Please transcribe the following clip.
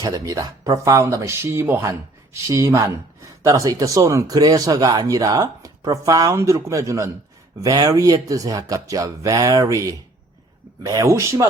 해야 됩니다. Profound 하면 심오한, 심한. 따라서 이때 so는 그래서가 아니라 profound를 꾸며주는 very의 뜻에 가깝죠. Very. 매우 심하다.